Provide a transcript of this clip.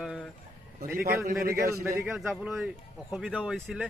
Medical যাবলৈ অসুবিধা হৈছিলে।